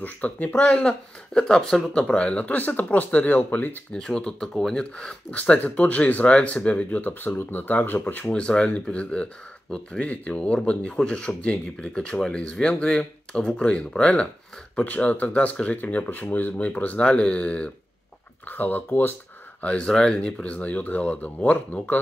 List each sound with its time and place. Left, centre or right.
0.0 s speech: left
0.7 s speech: centre; by 3.7 s left
3.9 s speech: centre
5.3 s speech: left
8.3 s speech: centre
17.0 s speech: centre
18.5 s speech: left
19.6 s speech: left